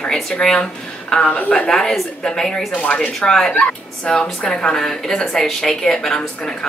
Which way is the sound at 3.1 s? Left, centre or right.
Centre.